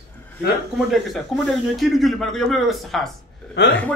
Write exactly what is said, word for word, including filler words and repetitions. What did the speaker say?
Ku ma dégg sax, ku ma dégg ñooy kii du julli, ma ne ko yow la sa xaas. Ku ma.